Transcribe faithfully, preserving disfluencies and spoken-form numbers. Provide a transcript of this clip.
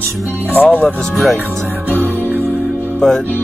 All of is great, but.